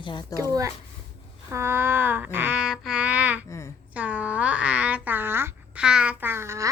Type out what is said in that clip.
ตัว พออาพา อืม สออาสาภาษา